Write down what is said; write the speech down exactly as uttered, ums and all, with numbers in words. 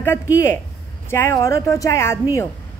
हरकत की है, चाहे औरत हो चाहे आदमी हो।